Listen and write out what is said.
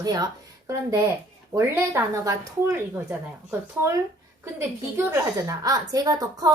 해요. 그런데 원래 단어가 tall 이거잖아요. 그 tall. 근데 비교를 하잖아. 아, 쟤가 더 커.